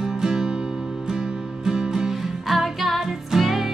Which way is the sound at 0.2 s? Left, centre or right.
Centre.